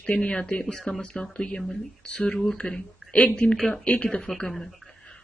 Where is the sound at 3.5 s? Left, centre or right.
Centre.